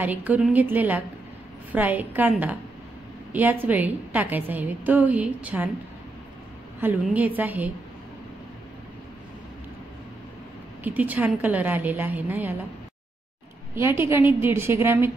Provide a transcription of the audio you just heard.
बारीक करून घेतलेला फ्राय कांदा याच वेळी टाकायचा आहे, तोही छान हलवून घ्यायचा आहे. किती छान कलर आलेला आहे ना याला. या ठिकाणी 150 ग्रॅम.